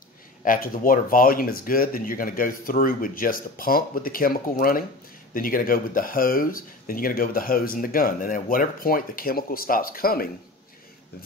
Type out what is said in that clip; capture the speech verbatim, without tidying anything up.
After the water volume is good, then you're gonna go through with just the pump with the chemical running. Then you're gonna go with the hose. Then you're gonna go with the hose and the gun. And at whatever point the chemical stops coming,